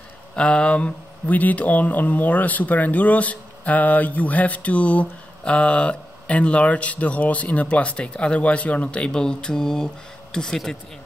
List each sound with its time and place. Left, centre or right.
0.4 s speech: centre